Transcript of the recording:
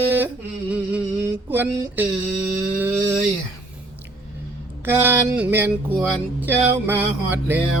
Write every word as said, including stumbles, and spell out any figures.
อกวนเอ่ย การแม่นควรเจ้ามาฮอดแล้ว